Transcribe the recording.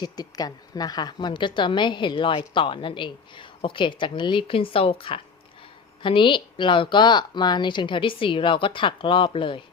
ติดๆกันนะคะ มันก็จะไม่เห็นรอยต่อนั่นเอง โอเค จากนั้นรีบขึ้นโซ่ค่ะ ทีนี้เราก็มาในถึงแถวที่ 4 เราก็ถักรอบเลย